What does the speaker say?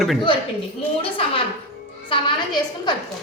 వరిపిండి మూడు సమానం సమానం చేసుకుని కలుపుకోవాలి.